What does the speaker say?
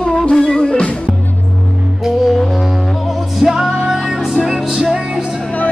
Oh, times have changed.